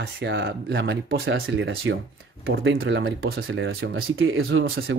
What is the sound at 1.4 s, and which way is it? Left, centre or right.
Speech, right.